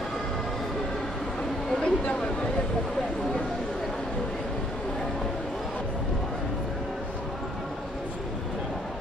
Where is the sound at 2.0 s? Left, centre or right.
Left.